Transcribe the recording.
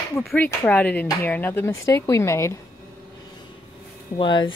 We're pretty crowded in here. Now the mistake we made was